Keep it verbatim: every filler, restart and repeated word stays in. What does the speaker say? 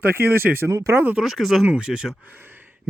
Такий лишився. Ну, правда, трошки загнувся. Все.